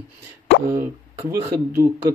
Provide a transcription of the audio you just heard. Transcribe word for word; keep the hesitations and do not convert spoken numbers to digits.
К выходу.